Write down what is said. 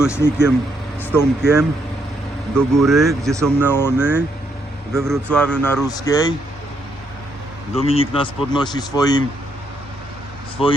Nośnikiem z Tomkiem do góry, gdzie są neony, we Wrocławiu na Ruskiej. Dominik nas podnosi swoim.